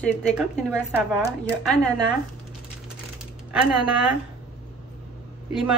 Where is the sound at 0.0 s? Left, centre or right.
Centre.